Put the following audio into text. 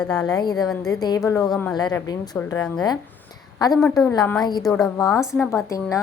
இதை வந்து தேவலோக மலர் அப்படின்னு சொல்கிறாங்க. அது மட்டும் இல்லாமல் இதோட வாசனை பார்த்திங்கன்னா.